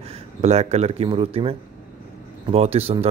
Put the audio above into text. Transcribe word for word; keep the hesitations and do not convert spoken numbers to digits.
Black colour की मारुति में, बहुत ही सुंदर।